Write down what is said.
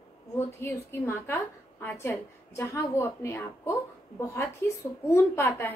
वो थी उसकी माँ का आंचल, जहाँ वो अपने आप को बहुत ही सुकून पाता है।